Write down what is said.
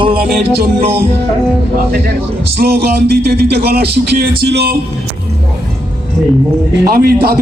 কল্যাণের জন্য স্লোগান দিতে দিতে গলা শুকিয়েছিল। আমি তাদের।